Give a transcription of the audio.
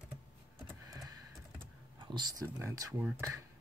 Hosted network.